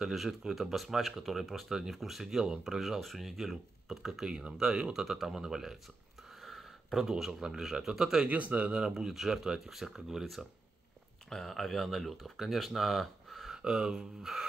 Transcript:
Лежит какой-то басмач, который просто не в курсе дела, он пролежал всю неделю под кокаином, да, и вот это там он и валяется. Продолжил там лежать. Вот это единственное, наверное, будет жертва этих всех, как говорится, авианалетов. Конечно,